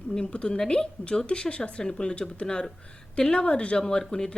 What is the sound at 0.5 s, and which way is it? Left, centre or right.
Speech, centre.